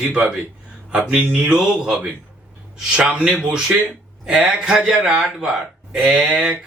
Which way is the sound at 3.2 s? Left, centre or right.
Centre.